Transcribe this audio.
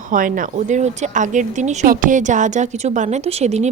হয় না। ওদের হচ্ছে আগের দিনই পিঠে যা যা কিছু বানায় তো সেদিনই।